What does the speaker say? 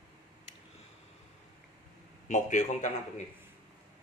1.050.000.